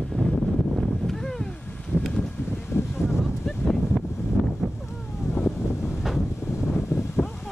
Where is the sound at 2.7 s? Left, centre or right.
Left.